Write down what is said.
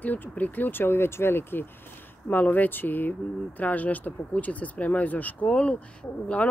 priključe, ovi već veliki, malo veći, traže nešto po kući, se spremaju za školu. Uglavnom,